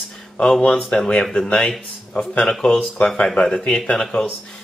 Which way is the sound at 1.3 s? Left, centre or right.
Centre.